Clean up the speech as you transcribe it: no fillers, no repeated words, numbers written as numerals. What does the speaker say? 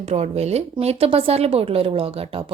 ബ്രോഡ്വേയിൽ മേത്ത് ബസാറിൽ പോയിട്ടുള്ള ഒരു വ്ളോഗ് കേട്ടോ. അപ്പോൾ